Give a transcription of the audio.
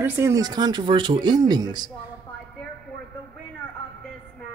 Understand these controversial endings. Qualified. Therefore, the winner of this match.